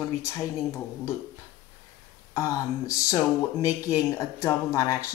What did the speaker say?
Want to be tightening the loop. So making a double knot actually.